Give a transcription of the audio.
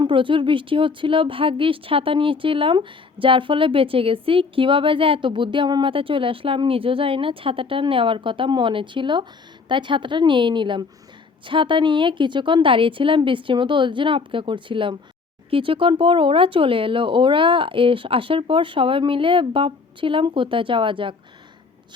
প্রচুর বৃষ্টি হচ্ছিল, ভাগ্যিস ছাতা নিয়েছিলাম, যার ফলে বেঁচে গেছি। কিভাবে যে এত বুদ্ধি আমার মাথায় চলে আসলো আমি নিজেও জানি না। ছাতাটা নেওয়ার কথা মনে ছিল, তাই ছাতাটা নিয়েই নিলাম। ছাতা নিয়ে কিছুক্ষণ দাঁড়িয়েছিলাম বৃষ্টির মধ্যে, ওদের জন্য অপেক্ষা করছিলাম। কিছুক্ষণ পর ওরা চলে এলো। ওরা আসার পর সবাই মিলে ভাবছিলাম কোথায় যাওয়া যাক।